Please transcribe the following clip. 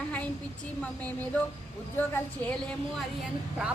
మినహాయింపించి మేమేదో ఉద్యోగాలు చేయలేము అది అని.